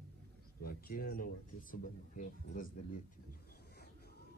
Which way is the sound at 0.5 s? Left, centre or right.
Left.